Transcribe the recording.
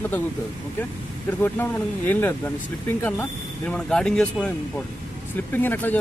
తగ్గుతుంది. ఓకే, ఇక్కడ కొట్టినప్పుడు మనం ఏం లేదు, దాన్ని స్లిప్పింగ్ కన్నా దీన్ని మనం గార్డింగ్ చేసుకోవడం ఇంపార్టెంట్. స్లిప్పింగ్ ఎట్లా?